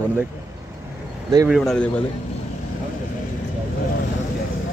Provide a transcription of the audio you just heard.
देख देख वीडियो बना रहे, देख।